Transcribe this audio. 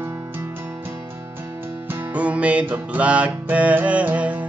Who made the black bear?